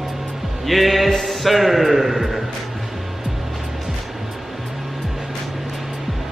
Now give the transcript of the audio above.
Yes, sir.